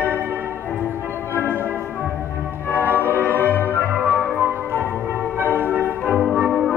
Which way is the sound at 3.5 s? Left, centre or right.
Left.